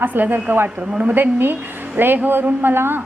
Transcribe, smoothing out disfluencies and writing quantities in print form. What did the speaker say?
असल्यासारखं वाटतं. म्हणून मग त्यांनी लेहवरून मला.